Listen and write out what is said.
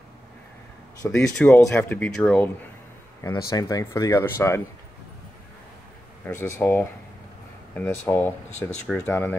So these two holes have to be drilled, and the same thing for the other side. There's this hole and this hole. You see the screws down in there.